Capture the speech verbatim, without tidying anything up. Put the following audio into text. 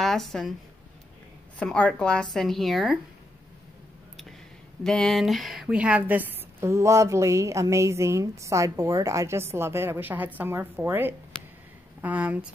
And some art glass in here. Then we have this lovely, amazing sideboard. I just love it. I wish I had somewhere for it. Um, it's